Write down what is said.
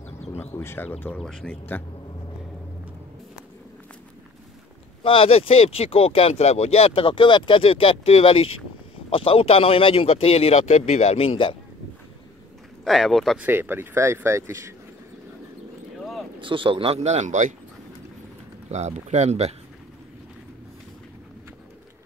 Nem fognak újságot olvasni itt. Na, ez egy szép csikó kentre volt. Gyertek a következő kettővel is, aztán utána mi megyünk a télire a többivel, minden. El voltak szépen, így fejfejt is. Szuszognak, de nem baj. Lábuk rendbe.